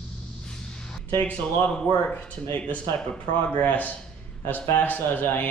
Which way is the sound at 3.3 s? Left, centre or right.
Left.